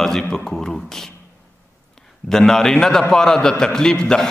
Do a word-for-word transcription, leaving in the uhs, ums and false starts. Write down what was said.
راځي په کورو کې. د نارینه د پاره د تکلیف د.